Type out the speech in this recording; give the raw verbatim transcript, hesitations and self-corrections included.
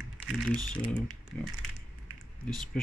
With this, uh, yeah, this special.